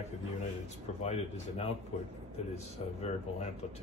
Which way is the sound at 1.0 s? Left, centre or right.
Centre.